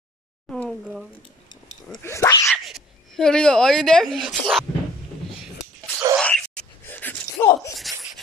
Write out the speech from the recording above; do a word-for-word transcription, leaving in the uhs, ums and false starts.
Oh god. Here we go. Are you there?